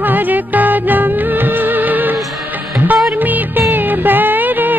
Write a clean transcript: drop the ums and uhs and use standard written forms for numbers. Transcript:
हर कदम और मिटे बैर।